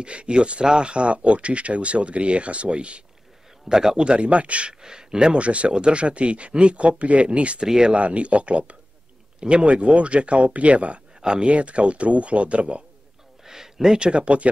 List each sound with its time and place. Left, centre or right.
0.0 s speech: right
3.6 s a man's voice: right
4.0 s speech: right
4.3 s speech: right
4.8 s speech: right
5.3 s speech: right
7.6 s a man's voice: right
7.9 s speech: right
11.1 s speech: right
11.4 s speech: right
13.5 s a sound: centre
13.9 s speech: right